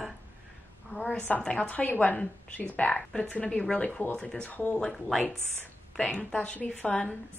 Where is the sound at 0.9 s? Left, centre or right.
Right.